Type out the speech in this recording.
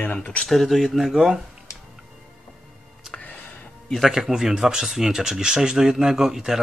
Nam tu 4 do 1. I tak jak mówiłem, dwa przesunięcia, czyli 6 do 1 i teraz.